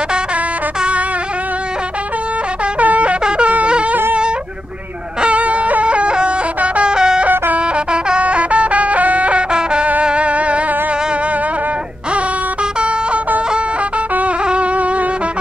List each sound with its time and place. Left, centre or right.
2.8 s shofar: right
5.2 s a sound: right
7.5 s music: right
9.5 s music: right
14.4 s wind instrument: right